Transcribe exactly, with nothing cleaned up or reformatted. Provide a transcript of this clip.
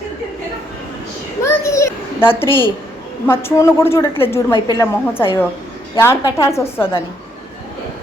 దాత్రి మా చూడు కూడా చూడట్లేదు చూడు మా పిల్ల మొహం చాయో యాడ పెట్టాల్సి వస్తుందని.